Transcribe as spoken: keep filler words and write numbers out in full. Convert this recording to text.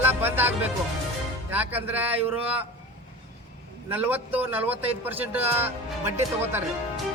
ಎಲ್ಲ ಬಂದ್ ಆಗಬೇಕು. ಯಾಕಂದ್ರೆ ಇವರು ನಲ್ವತ್ತು ನಲ್ವತ್ತೈದು ಪರ್ಸೆಂಟ್ ಬಡ್ಡಿ ತಗೋತಾರೆ.